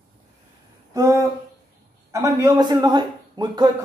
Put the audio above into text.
তো আমাৰ নিয়ম আছিল নহয়, মুখ্য।